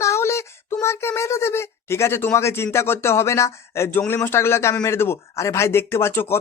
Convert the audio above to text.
না হলে তোমাকে মেরে দেবে। ঠিক আছে, তোমাকে চিন্তা করতে হবে না, জঙ্গলি মনস্টারগুলোকে আমি মেরে দেবো। আরে ভাই, দেখতে পাচ্ছ কত।